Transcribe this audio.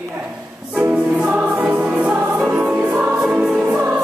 End.